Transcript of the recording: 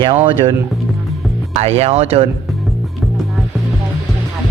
เฮียโฮจุน ไอเฮียโฮจุน.